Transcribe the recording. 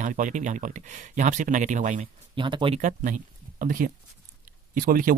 यहाँ भी पॉजिटिव, यहाँ भी पॉजिटिव, यहाँ सिर्फ नेगेटिव है वाई में, यहाँ तक कोई दिक्कत नहीं। अब देखिए इसको भी लिखिए।